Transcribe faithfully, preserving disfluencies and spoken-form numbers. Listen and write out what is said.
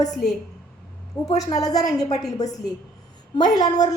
बसले, उपोषणाला जरांगे पाटील बसले, महिलांवर.